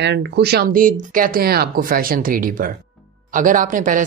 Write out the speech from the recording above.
And खुश आमदीद कहते हैं आपको फैशन 3D पर। अगर आपने पहले